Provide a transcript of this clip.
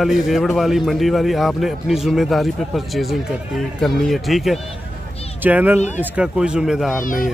वाली, रेवड़ वाली, मंडी वाली, आपने अपनी जिम्मेदारी पे परचेजिंग करनी है, ठीक है। चैनल इसका कोई जिम्मेदार नहीं है।